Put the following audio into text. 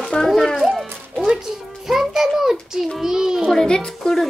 おうち、サンタのうちに。これで作る。